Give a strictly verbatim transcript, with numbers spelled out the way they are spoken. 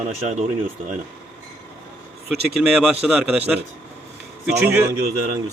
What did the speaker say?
Aşağıya doğru iniyor usta. Aynen. Su çekilmeye başladı arkadaşlar. Evet. Sağlam Üçüncü olan gözde herhangi bir